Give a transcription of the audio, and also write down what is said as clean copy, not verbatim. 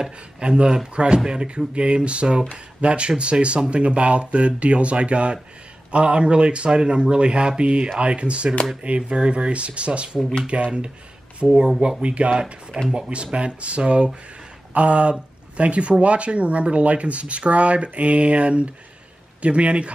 And the Crash Bandicoot games, so that should say something about the deals I got. I'm really excited. I'm really happy. I consider it a very, very successful weekend for what we got and what we spent. So thank you for watching. Remember to like and subscribe, and give me any